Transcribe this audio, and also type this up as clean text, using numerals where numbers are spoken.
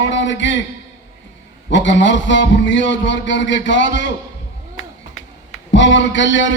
రావడానికి ఒక నర్సాపురం నియోజకవర్గానికి కాదు, పవన్ కళ్యాణ్.